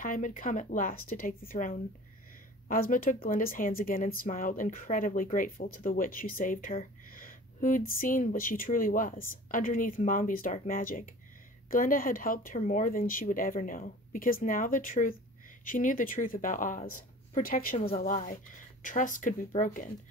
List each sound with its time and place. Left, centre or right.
0.0 s speech: left